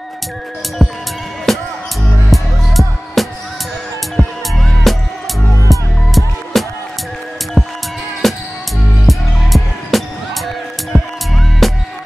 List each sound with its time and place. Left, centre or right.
0.8 s music: centre
3.2 s music: centre